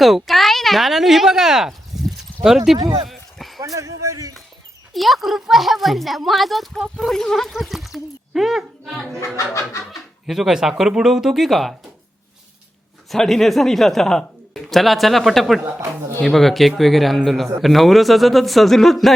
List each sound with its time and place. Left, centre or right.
0.0 s speech: centre
2.8 s a sound: centre
3.6 s a sound: right
4.9 s speech: centre
9.2 s speech: left
9.9 s speech: centre
13.1 s speech: centre